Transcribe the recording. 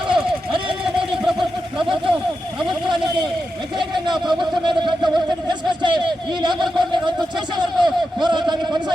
నరేంద్ర మోడీ ప్రభుత్వానికి వ్యతిరేకంగా ప్రభుత్వం మీద పెద్ద ఒత్తిడి తీసుకొస్తే ఈ లేబర్ కోడ్ని రద్దు చేసే వరకు పోరాటాన్ని కొనసాగిస్తాం.